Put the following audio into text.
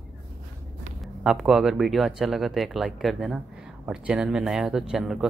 आपको अगर वीडियो अच्छा लगा तो एक लाइक कर देना और चैनल में नया है तो चैनल को।